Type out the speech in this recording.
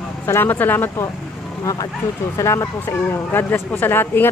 Salamat, salamat po mga ka-chuchu. Salamat po sa inyo. God bless po sa lahat. Ingat.